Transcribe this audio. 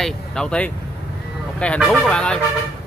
Đầu tiên một cây hình thú các bạn ơi.